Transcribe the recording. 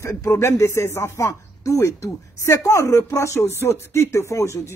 problèmes de ses enfants, tout et tout. Ce qu'on reproche aux autres qui te font aujourd'hui.